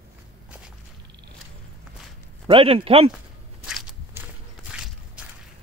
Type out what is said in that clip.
Raiden, come.